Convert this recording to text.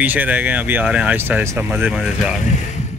पीछे रह गए हैं, अभी आ रहे हैं आहिस्ता आहिस्ता, मज़े मज़े से आ रहे हैं।